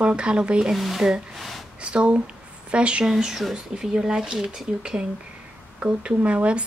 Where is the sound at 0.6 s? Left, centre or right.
Centre.